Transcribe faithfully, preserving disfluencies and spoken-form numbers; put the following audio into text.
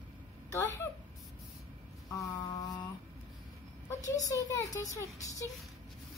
Go ahead. Uh, what do you say that tastes like?